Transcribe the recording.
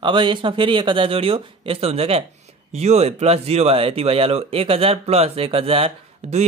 अब यसमा फेरि 1000 जोडियो, यस्तो हुन्छ क्या, यो प्लस 0 भयो, यति भइहाल्यो। 1000 प्लस 1000, दुई।